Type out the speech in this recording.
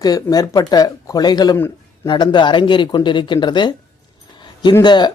மேற்பட்ட கொலைகளும் நடந்து அரங்கேறி கொண்டிருக்கின்றது. இந்த